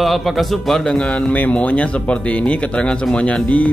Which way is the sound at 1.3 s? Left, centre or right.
Left.